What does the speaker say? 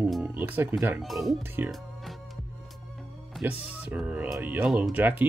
Looks like we got a gold here. Yes, or a yellow. Jack.